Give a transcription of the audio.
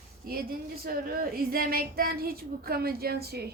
Yedinci soru, izlemekten hiç bıkamayacağın şey.